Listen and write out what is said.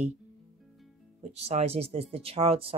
Which sizes? There's the child size.